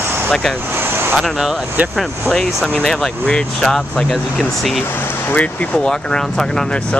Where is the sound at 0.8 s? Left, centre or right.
Right.